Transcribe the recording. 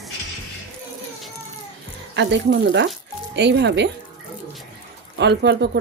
আর দেখুন বন্ধুরা, এইভাবে অল্প অল্প করে।